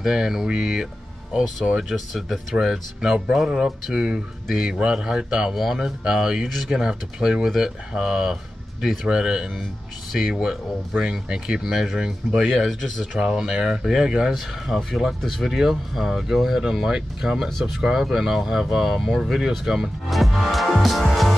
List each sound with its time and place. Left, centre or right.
0.0 s speech: centre
2.5 s speech: centre
5.5 s speech: centre
13.2 s speech: centre